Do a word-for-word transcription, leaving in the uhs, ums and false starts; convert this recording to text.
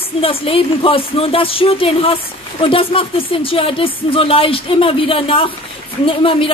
Das Leben kosten. Und das schürt den Hass. Und das macht es den Dschihadisten so leicht, immer wieder nach, immer wieder.